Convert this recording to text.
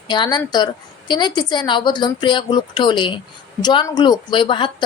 यानंतर तिने तिचे नाव बदलून प्रिया ग्लुक ठेवले. जॉन ग्लुक, वय 72.